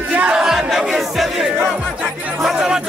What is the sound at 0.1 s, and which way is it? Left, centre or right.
Battle cry, right.